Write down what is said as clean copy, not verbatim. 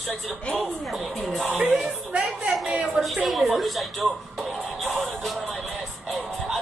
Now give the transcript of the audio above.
And he have a penis. He smacked that man with a penis.